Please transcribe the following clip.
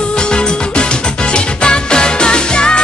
Cinta.